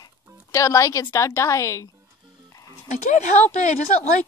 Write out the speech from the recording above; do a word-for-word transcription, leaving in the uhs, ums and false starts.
Don't like it, stop dying. I can't help it. It doesn't like